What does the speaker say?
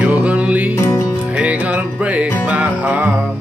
You're gonna leave, ain't gonna break my heart.